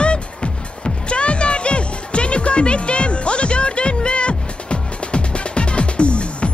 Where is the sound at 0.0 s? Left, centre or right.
Left.